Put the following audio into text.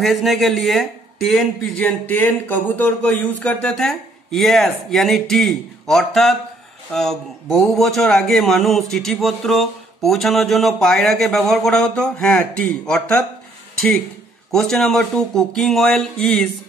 भेजने के लिए 10 पिजन, 10 कबूतर को यूज करते थे? यस, यानी টি। অর্থাৎ বহু বছর আগে মানুষ চিঠিপত্র পৌঁছানোর জন্য পায়রাকে ব্যবহার করা হতো। হ্যাঁ, টি, অর্থাৎ ঠিক। Question number 2, cooking oil is.